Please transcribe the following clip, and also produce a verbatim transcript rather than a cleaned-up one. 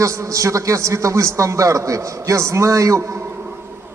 Що таке світові стандарти. Я знаю.